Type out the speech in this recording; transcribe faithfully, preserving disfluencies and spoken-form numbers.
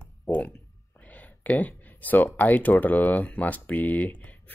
ohm. Okay, so I total must be